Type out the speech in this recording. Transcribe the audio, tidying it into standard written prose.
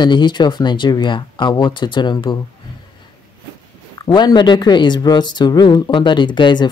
In the history of Nigeria, award to Tinubu. When Mediocrity is brought to rule under the guise of